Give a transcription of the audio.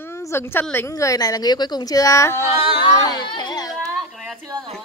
Dừng chân lính người này là người yêu cuối cùng chưa? Thế là chưa rồi.